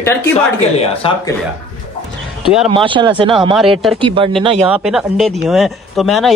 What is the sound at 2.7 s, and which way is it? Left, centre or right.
A man's voice, centre.